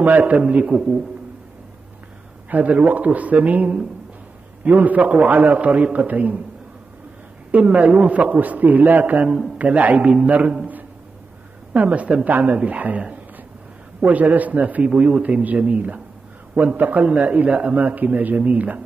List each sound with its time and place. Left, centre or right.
0.0 s a man's voice: right
2.5 s a man's voice: right
7.5 s a man's voice: right
11.8 s a man's voice: right
14.0 s a man's voice: right
17.7 s speech: right